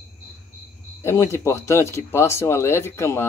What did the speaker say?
É muito importante que passe uma leve camada.